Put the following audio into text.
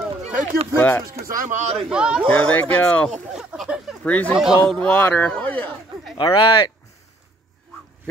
Take your pictures, because I'm out of here. Here they go. Freezing cold water. Oh, yeah. All right.